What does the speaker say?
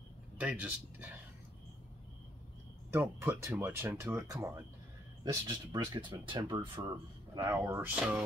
They just don't put too much into it. Come on. This is just a brisket that's been tempered for an hour or so.